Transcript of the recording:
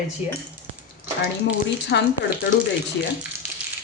आहे आणि मोहरी छान तडतडू द्यायची आहे.